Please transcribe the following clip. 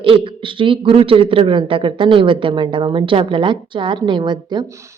एक श्री गुरुचरित्र ग्रंथाकरता नैवेद्य मांडावा. म्हणजे आपल्याला 4 नैवेद्य.